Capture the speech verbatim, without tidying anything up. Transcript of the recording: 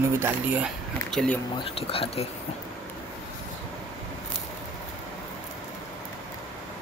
भी डाल दिया। अब चलिए मस्त खाते हैं।